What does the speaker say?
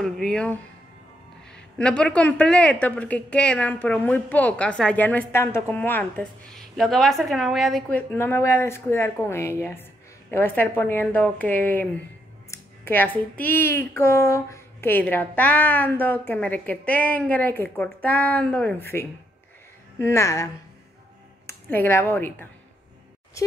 Volvió. No por completo, porque quedan, pero muy pocas. O sea, ya no es tanto como antes. Lo que va a hacer que no me voy a descuidar con ellas. Le voy a estar poniendo que aceitico, que hidratando, que merequetengre, que cortando, en fin. Nada. Le grabo ahorita.